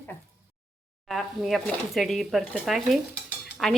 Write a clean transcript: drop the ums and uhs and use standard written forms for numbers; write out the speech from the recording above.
मी आपली खिचडी परतत आहे. आणि.